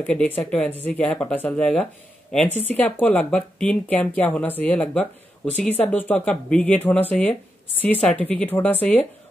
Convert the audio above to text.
देख सकते हो एनसीसी क्या है, पता चल जाएगा। एनसीसी का आपको लगभग 3 कैंप क्या होना चाहिए लगभग। उसी के साथ दोस्तों आपका बी ग्रेड होना चाहिए, सी सर्टिफिकेट होना चाहिए।